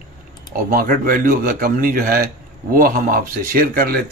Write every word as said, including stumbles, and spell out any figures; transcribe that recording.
और market value of the company जो है वो हम आपसे शेयर कर लेते।